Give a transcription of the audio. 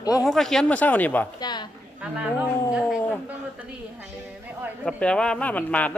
โอ้เขาก็เขียนเมื่อเช้านี่บ่ จ้า โอ้ เดี๋ยวให้เพิ่นเบิ่งลอตเตอรี่ให้แม่อ้อย ก็แปลว่ามามันมาด